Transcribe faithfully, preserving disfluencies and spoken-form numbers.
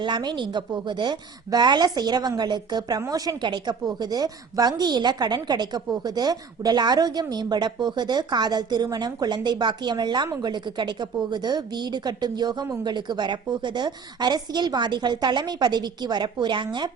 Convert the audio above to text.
எல்லாமே நீங்க போகுது. வேலை செய்யறவங்களுக்கு ப்ரமோஷன் கிடைக்க போகுது. வங்கியில கடன் கிடைக்க போகுது. உடல் ஆரோக்கியம் மேம்பட போகுது. காதல், திருமணம், குழந்தை பாக்கியம் எல்லாம் உங்களுக்கு கிடைக்க போகுது. வீடு கட்டும் யோகம் உங்களுக்கு வரப்போகுது. அரசியல்வாதிகள் தலைமை பதவிக்கு வரப்போறாங்க.